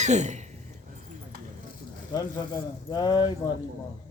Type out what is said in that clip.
ધન સતન જય મારી માં.